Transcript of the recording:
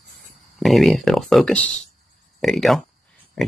Maybe if it'll focus. There you go. Right.